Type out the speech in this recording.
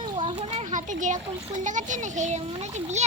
অহনার হাতে যেরকম ফুল দেখাচ্ছে না, সেই মনে হচ্ছে বিয়ে।